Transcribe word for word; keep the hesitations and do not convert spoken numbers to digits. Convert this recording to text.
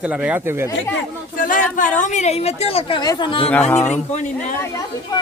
Se la regaste, fíjate. Solo se paró, mire, y metió la cabeza nada más, ni brincó ni nada.